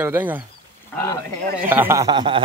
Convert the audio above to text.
Que lo tenga. A ver.